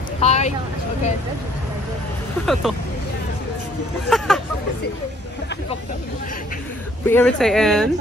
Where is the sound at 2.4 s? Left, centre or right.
Centre.